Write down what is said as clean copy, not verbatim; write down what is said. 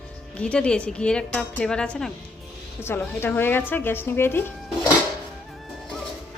ঘি তো দিয়েছি, ঘিয়ের একটা ফ্লেভার আছে না। তো চলো এটা হয়ে গেছে, গ্যাস নিভিয়ে দিই।